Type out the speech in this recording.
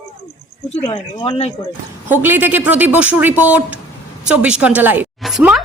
উচিত হয়নি, ও অন্যায় করেছে। হুগলি থেকে প্রদীপ বসুর রিপোর্ট, 24 ঘন্টা লাইভ। স্মার্ট।